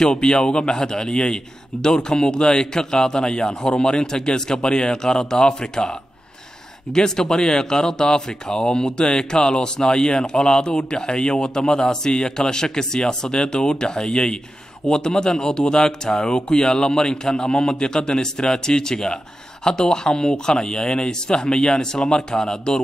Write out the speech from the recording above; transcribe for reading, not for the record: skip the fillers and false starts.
Etoobiya uga mahad celiyey dowrka muuqda ay ka qaadanayaan horumarinta geeska bari ee qaaradda Afrika. Geeska bari ee qaaradda Afrika oo muddo ay ka aloosnaayeen colaado u dhexeeya wadamadaasi iyo kala shaki siyaasadeed oo u dhexeeyey wadamadan oodwadaagta oo ku yaala marinkan ama mandiqadan istaraatiijiga, hadda waxaa muuqanaya inay isfahmayaan islamarkaana door.